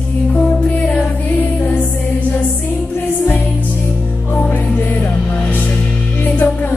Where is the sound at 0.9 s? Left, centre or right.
Left.